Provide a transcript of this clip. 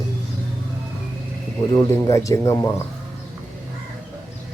Guru Linga Jangama.